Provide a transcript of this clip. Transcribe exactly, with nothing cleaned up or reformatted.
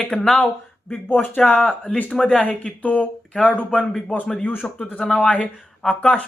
एक नाव बिग बॉसच्या लिस्टमध्ये आहे की तो खेळाडू पण बिग बॉसमध्ये येऊ शकतो. त्याचं नाव आहे आकाश.